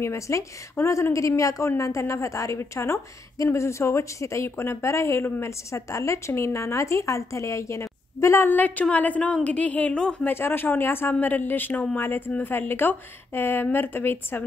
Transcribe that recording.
የሚመስለኝ። እውነቱን እንግዲህ የሚያውቀው እናንተና ፈጣሪ ብቻ ነው። ግን ብዙ ሰዎች ሲጠይቁ ነበረ። ሄሉም መልስ ሰጣለች። እኔና ናቲ አልተለያየንም ብላለች ማለት ነው። እንግዲህ ሄሉ መጨረሻውን ያሳምርልሽ ነው ማለት የምፈልገው። ምርጥ ቤተሰብ።